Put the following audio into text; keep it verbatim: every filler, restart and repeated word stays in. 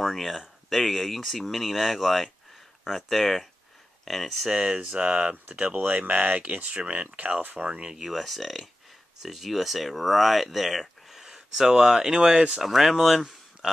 There you go. You can see Mini Maglite right there. And it says uh, the double A Mag Instrument, California, U S A. It says U S A right there. So, uh, anyways, I'm rambling.